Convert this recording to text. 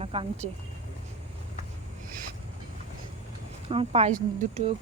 কাঁদছে। আমার পায়ে দুটো।